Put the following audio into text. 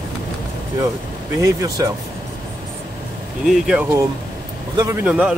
You know, behave yourself. You need to get home. I've never been on that.